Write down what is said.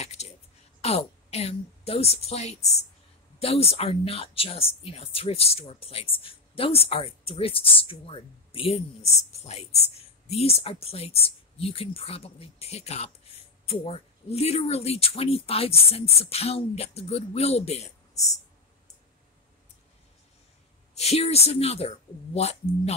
Oh, and those plates, those are not just, thrift store plates. Those are thrift store bins plates. These are plates you can probably pick up for literally 25 cents a pound at the Goodwill bins. Here's another what not.